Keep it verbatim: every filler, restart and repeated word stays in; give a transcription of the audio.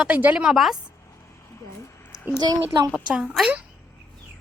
Tatay, dyan limabas? Jay, mit lang po siya. Ay!